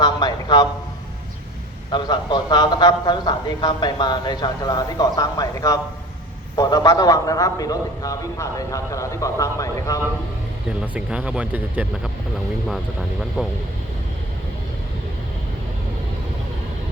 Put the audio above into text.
ร้างใหม่นะครับ ท่านผู้โดยสารโปรดทราบนะครับท่านผู้โดยสารที่ข้ามไปมาในชานชาลาที่ก่อสร้างใหม่นะครับ โปรดระมัดระวังนะครับ มีรถสินค้าวิ่งผ่านในชานชาลาที่ก่อสร้างใหม่นะครับ เจ็ดรถสินค้าขบวน 777 นะครับกำลังวิ่งผ่านสถานีบ้านโป่ง